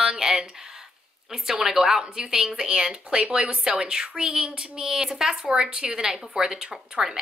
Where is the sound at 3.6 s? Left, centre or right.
Centre.